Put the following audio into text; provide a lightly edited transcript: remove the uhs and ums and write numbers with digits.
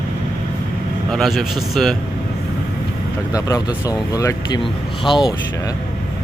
Na razie wszyscy tak naprawdę są w lekkim chaosie.